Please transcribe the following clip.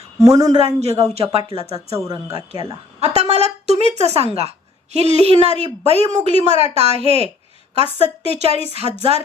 म्हणून रांजणगावच्या पाटलाचा चौरंगा केला. आता मला तुम्हीच सांगा, ही लिहिणारी बाई मुघली मराठा आहे का 47,000?